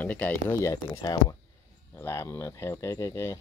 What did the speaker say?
Cái cây hứa về tuần sau mà làm theo cái.